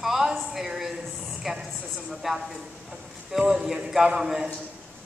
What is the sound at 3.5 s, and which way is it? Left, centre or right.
Speech, centre.